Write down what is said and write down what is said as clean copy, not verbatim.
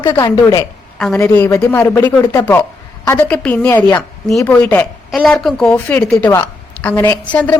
കണ്ടൂടെ? അങ്ങനെ രേവതി മറുപടി കൊടുത്തപ്പോ അതൊക്കെ പിന്നെ അറിയാം, നീ പോയിട്ട് എല്ലാവർക്കും കോഫി എടുത്തിട്ട് വാ. അങ്ങനെ ചന്ദ്ര.